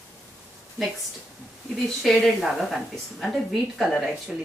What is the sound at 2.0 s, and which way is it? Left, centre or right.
A woman's voice, centre.